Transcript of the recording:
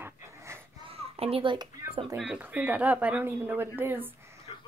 I need like something to clean that up. I don't even know what it is.